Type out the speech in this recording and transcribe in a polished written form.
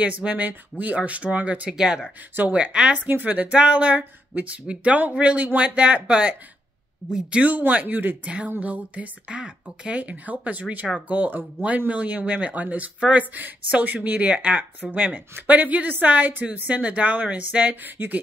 As women, we are stronger together. So we're asking for the dollar, which we don't really want that, but we do want you to download this app, okay? And help us reach our goal of 1 million women on this first social media app for women. But if you decide to send the dollar instead, you can